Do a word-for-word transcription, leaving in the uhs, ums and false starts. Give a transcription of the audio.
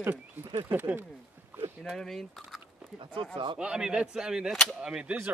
You know what I mean? That's what's up. Well, I mean, that's, I mean, that's, I mean, these are.